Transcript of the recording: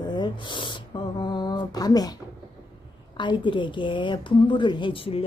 밤에 아이들에게 분무를 해주려고.